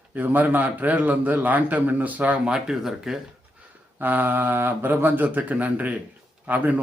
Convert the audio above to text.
இது மாதிரி நான் ட்ரேட்லேருந்து லாங் டேர்ம் இன்வெஸ்டராக மாற்றியதற்கு பிரபஞ்சத்துக்கு நன்றி அப்படின்னு.